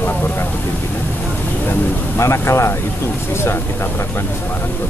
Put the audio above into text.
Laporkan ke pimpinan, dan manakala itu bisa kita terapkan di Semarang.